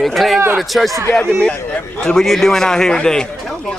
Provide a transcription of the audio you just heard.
And Clayton go to church together, man. So what are you doing out here today?